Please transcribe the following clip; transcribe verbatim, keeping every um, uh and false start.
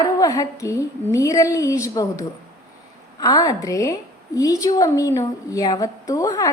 ಹಾರುವ ಹಕ್ಕಿ ನೀರಲ್ಲಿ ಈಜಬಹುದು, ಆದರೆ ಈಜುವ ಮೀನು ಯಾವತ್ತೂ.